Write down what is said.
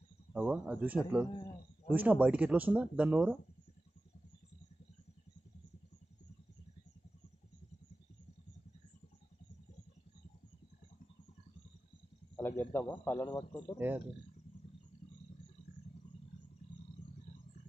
అవో అది చూసినట్లు చూసినా బయటికి ఎట్లా వస్తుందా దాని నోరు. అలా చెప్దామా? కళ్ళను పట్టుకోతారు. ఏ అది.